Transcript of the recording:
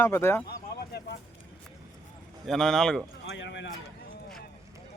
పెద్దయా? 84. 84.